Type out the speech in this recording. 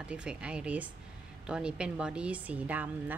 Artifact Iris ตัวนี้เป็น body สีดำนะ